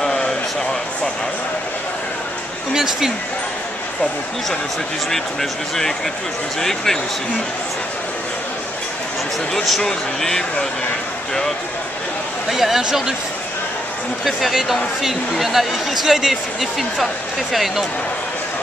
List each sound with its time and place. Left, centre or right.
0.0 s a sound: centre
2.7 s speech: centre
5.1 s speech: centre
9.7 s speech: centre
12.4 s speech: centre
14.2 s speech: centre